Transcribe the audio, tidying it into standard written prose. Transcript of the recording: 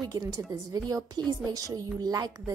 We get into this video, please make sure you like the